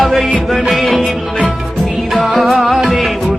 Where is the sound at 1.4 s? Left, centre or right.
Centre.